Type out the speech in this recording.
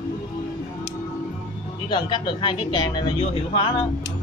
Chỉ cần cắt được hai cái càng này là vô hiệu hóa đó.